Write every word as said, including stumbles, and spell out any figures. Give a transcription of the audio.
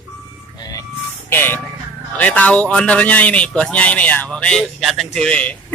Oke. Oke, tahu ownernya ini, bosnya ini ya. Pokoknya ganteng dewe.